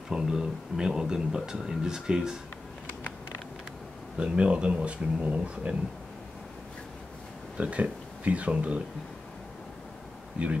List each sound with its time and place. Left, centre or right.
0.1 s speech: centre
4.2 s speech: right
7.5 s speech: right